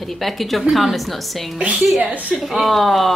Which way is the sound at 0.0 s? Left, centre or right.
Centre.